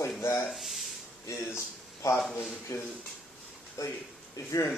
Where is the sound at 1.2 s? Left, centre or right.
Left.